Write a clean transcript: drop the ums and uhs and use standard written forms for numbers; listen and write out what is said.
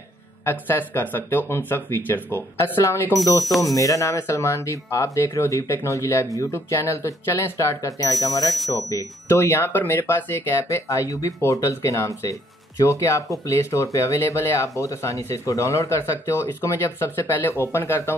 Access कर सकते हो उन सब फीचर्स को। अस्सलाम वालेकुम दोस्तों, मेरा नाम है सलमान दीप, आप देख रहे हो दीप technology lab YouTube channel. तो चलें स्टार्ट करते हैं आज का हमारा टॉपिक। तो यहाँ पर मेरे पास एक ऐप है IUB portals के नाम से, जो कि आपको प्ले स्टोर पे अवेलेबल है। आप बहुत आसानी से इसको डाउनलोड कर सकते हो। इसको मैं जब सबसे पहले ओपन करता हूँ।